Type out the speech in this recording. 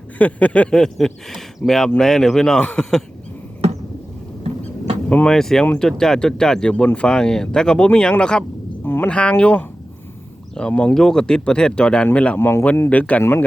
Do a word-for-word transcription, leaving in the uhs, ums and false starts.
แบบไหนเนี่ยพี่น้อง ทำไมเสียงมันจดจ้าจดจ้าอยู่บนฟ้าอย่างเงี้ยแต่ก็บ่มีหยังหรอกครับ มันห่างอยู่ เอ่อหมองอยู่ก็ติดประเทศจอร์แดนไม่ละหมองเพิ่นดึกกันมัน